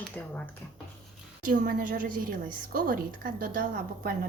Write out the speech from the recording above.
Оладки. У мене вже розігрілась сковорідка, додала буквально